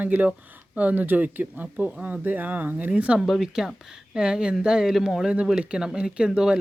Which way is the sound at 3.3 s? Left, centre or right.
Centre.